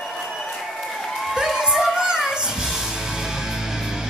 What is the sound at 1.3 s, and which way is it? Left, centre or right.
Crowd, centre.